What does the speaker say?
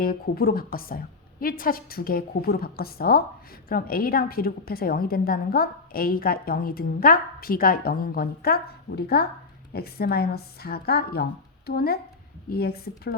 곱으로 바꿨어요. 1차식 두 개의 곱으로 바꿨어. 그럼 a랑 b를 곱해서 0이 된다는 건 a가 0이든가 b가 0인 거니까 우리가 x-4가 0 또는 2x.